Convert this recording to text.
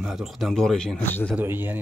هادو الخدام d'origine، هاد الجداد هادو عيانين.